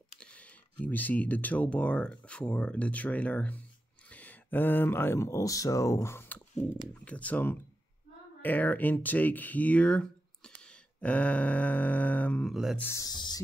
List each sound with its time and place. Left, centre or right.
0.2 s speech: centre
10.6 s a sound: centre
12.8 s speech: centre